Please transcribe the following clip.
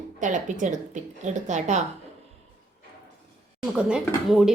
തിളപ്പിച്ചെടുക്കാം കേട്ടോ. നമുക്കൊന്ന് മൂടി.